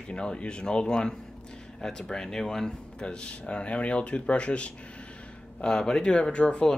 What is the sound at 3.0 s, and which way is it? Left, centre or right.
Speech, left.